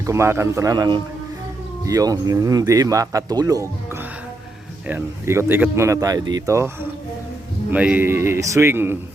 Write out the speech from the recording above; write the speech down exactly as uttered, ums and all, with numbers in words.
Kumakanta na ng yung hindi makatulog. Ayan, ikot-ikot muna tayo dito. May swing.